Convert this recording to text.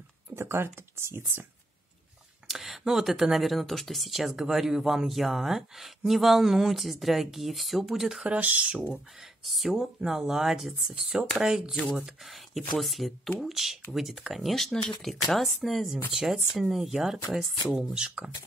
Это карта птицы. Ну вот это, наверное, то, что сейчас говорю и вам я. Не волнуйтесь, дорогие, все будет хорошо. Все наладится, все пройдет. И после туч выйдет, конечно же, прекрасное, замечательное, яркое солнышко.